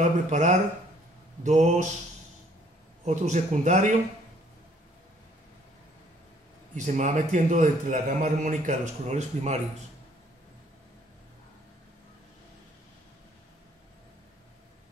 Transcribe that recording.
A preparar otro secundario y se me va metiendo dentro de la gama armónica de los colores primarios.